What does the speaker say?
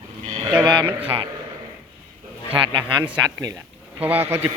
แต่ว่ามันขาดอาหารสัตว์นี่แหละ เพราะว่าเขาจะ